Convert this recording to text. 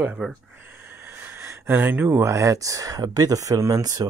And I knew I had a bit of filament, so